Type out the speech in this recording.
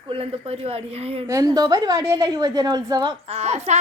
സ്കൂളിലെന്തോ പരിപാടിയായ. എന്തോ പരിപാടിയല്ല, യുവജനോത്സവം.